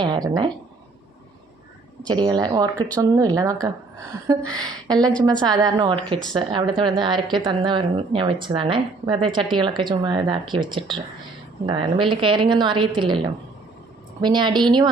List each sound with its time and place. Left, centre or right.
0.0 s speech: centre
2.0 s speech: centre
14.2 s speech: centre